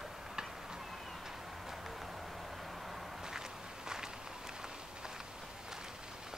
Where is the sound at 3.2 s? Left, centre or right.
Right.